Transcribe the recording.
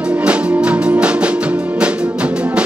(no speech)